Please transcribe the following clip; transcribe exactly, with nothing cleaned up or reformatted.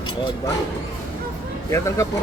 Oh, di ba? Kaya talaga.